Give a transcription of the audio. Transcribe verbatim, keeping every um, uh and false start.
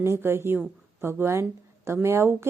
અને કહ્યું, ભગવાન, તમે આવું કેમ?